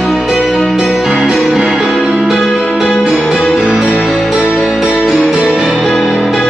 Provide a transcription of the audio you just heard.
(no speech)